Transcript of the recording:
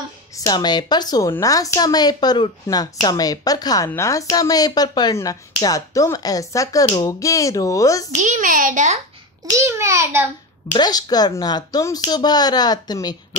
समय पर सोना, समय पर उठना, समय पर खाना, समय पर पढ़ना, क्या तुम ऐसा करोगे रोज? जी मैडम, जी मैडम। ब्रश करना तुम सुबह रात में।